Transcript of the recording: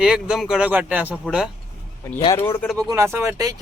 एकदम कडक वाटतंय असं पुढं, पण ह्या रोडकडे बघून असं वाटतंय.